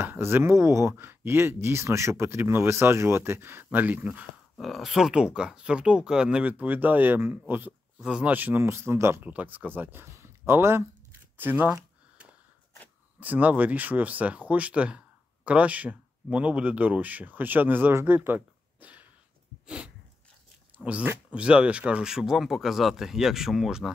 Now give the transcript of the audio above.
Зимового є дійсно, що потрібно висаджувати на літню. Сортовка. Сортовка не відповідає зазначеному стандарту, так сказати. Але ціна вирішує все. Хочете краще, воно буде дорожче. Хоча не завжди так. Взяв, я ж кажу, щоб вам показати, як що можна.